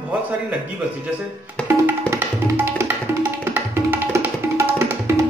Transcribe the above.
बहुत सारी लग्गी बजती, जैसे।